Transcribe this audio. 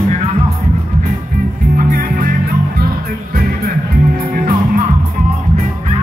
And I lost. I can't blame nobody, baby. It's all my fault.